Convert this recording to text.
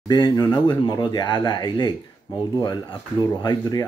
بننوه المرة دي على علاج موضوع الأكلوروهيدريا.